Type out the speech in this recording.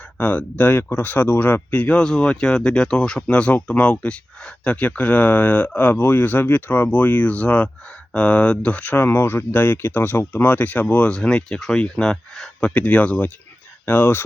Деяку розсаду вже підв'язувати для того, щоб не золтомалтись, так як або із-за вітру, або із-за доща можуть деякі там золтоматися або згнити, якщо їх не попідв'язувати.